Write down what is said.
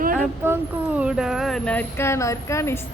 അപ്പം കൂടാൻ ആർക്കാണ്?